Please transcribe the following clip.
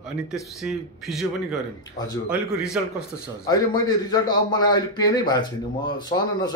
अनि त्यसपछि फिजियो पनि गऱ्यौँ। हजुर। अहिलेको रिजल्ट कस्तो छ? अहिले मैले रिजल्ट अब मलाई अहिले पेनै भएको छैन, म सहन।